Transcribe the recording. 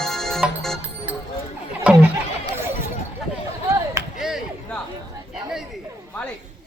ஏய், என்ன இது? மாலை.